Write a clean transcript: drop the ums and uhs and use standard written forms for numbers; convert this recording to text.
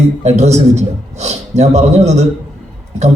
Address ചെയ്തിട്ടില്ല. ഞാൻ പറഞ്ഞു വന്നത്.